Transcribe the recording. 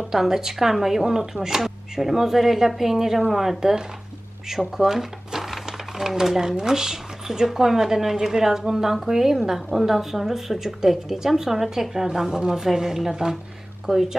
Da çıkarmayı unutmuşum. Şöyle mozzarella peynirim vardı. Şokun rendelenmiş. Sucuk koymadan önce biraz bundan koyayım da ondan sonra sucuk da ekleyeceğim. Sonra tekrardan bu mozzarella'dan koyacağım.